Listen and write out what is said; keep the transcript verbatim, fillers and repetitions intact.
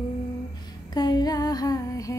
कर रहा है।